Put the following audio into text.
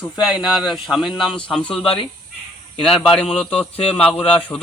Sufia, inner স্বামীর নাম শামসুল বাড়ি। ইনার বাড়ি মূলত হচ্ছে মাগুরা সদর।